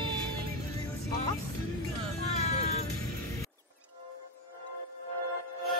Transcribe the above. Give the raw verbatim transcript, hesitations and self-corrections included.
먹어?